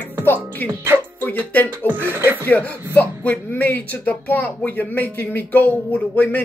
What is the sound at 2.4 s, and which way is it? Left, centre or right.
Speech, left.